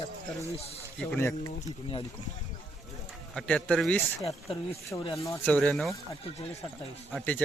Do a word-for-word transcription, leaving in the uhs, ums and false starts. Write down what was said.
अठ्ठ्याहत्तर वीस. इकडून या, इकडून या, अलीकडून. अठ्ठ्याहत्तर वीस. अठ्ठ्याहत्तर वीस चौऱ्याण्णव. चौऱ्याण्णव. अठ्ठेचाळीस अठ्ठावीस. अठ्ठेचाळीस.